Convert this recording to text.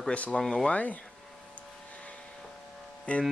Progress along the way. And